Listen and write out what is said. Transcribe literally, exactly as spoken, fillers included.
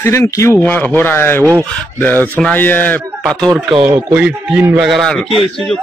Accident क्यों हुआ हो रहा है वो अ, सुना ही है पाथर को- कोई टीन वगैरह। देखिए, इसकी जो।